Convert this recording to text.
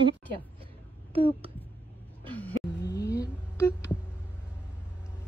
Tail. Boop. And boop.